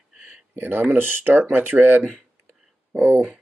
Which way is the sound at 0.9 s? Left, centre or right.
Right.